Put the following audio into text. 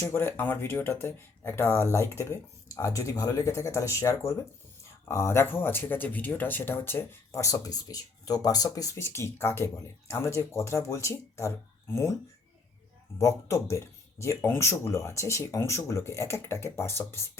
করে আমার ভিডিওটাতে একটা লাইক দেবে, আর যদি ভালো লেগে থাকে তাহলে শেয়ার করবে। দেখো, আজকের যে ভিডিওটা সেটা হচ্ছে parts of speech. তো parts of speech কী, কাকে বলে? আমরা যে কথাটা বলছি তার মূল বক্তব্যের যে অংশগুলো আছে সেই অংশগুলোকে এক একটাকে parts of speech.